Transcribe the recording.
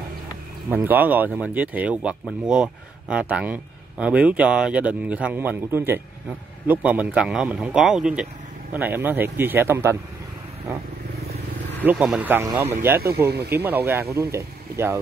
Mình có rồi thì mình giới thiệu hoặc mình mua tặng biếu cho gia đình người thân của mình của chú anh chị. Đó. Lúc mà mình cần đó, mình không có của chú anh chị. Cái này em nói thiệt, chia sẻ tâm tình. Đó. Lúc mà mình cần đó, mình giá tứ phương kiếm ở đâu ra của chú anh chị. Bây giờ.